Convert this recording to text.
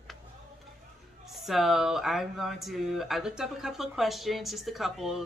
So I looked up a couple of questions, just a couple.